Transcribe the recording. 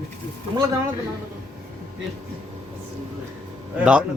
আমরা জানা।